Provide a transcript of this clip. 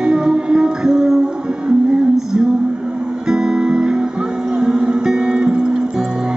No knock on heaven's door.